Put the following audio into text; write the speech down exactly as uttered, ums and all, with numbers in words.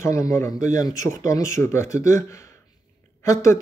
Tanımaram da, yəni çoxdanın söhbətidir. Hətta.